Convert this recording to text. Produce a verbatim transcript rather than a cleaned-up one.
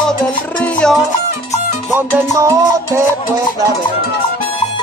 Del río, donde no te pueda ver.